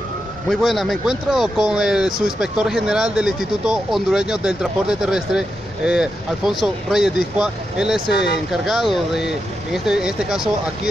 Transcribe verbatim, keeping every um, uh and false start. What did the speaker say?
Muy buenas, me encuentro con el subinspector general del Instituto Hondureño del Transporte Terrestre, eh, Alfonso Reyes Discua. Él es eh, encargado de, en este, en este caso aquí.